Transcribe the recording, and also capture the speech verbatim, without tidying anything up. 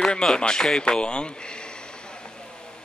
Very much. Put my capo on.